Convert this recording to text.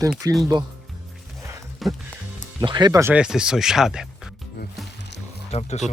Ten film, bo... No chyba, że jesteś sąsiadem. Tamte są.